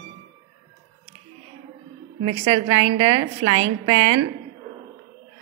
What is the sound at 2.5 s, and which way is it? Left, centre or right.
A woman's voice, right.